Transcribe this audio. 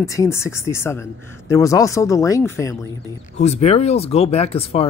1767. There was also the Lang family, whose burials go back as far